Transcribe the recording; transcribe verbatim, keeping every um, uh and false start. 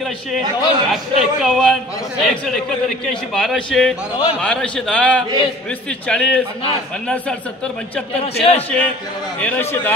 तेराशे अकरा एकावन्न एकसष्ट एकाहत्तर एक्क्याऐंशी बाराशे बाराशे दहा वीस तीस चाळीस पन्नास साठ सत्तर पंच्याहत्तर तेराशे तेराशे दहा.